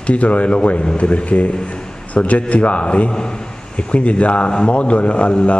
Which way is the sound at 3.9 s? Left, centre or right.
Left.